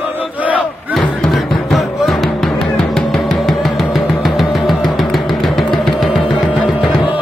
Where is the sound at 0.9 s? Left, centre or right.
Centre.